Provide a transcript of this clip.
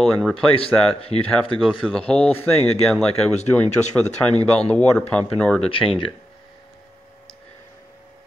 And replace that, you'd have to go through the whole thing again like I was doing just for the timing belt and the water pump in order to change it.